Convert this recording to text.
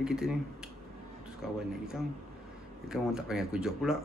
Kita ni. Terus kawan lagi kan. Kan orang tak panggil aku job pula.